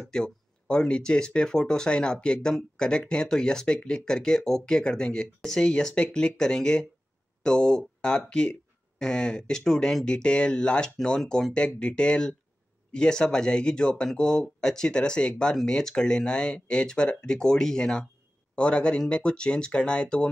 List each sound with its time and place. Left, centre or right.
0.1 s speech: centre